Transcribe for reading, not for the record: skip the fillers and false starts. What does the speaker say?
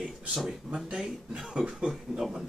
Sorry, Monday? No, not Monday.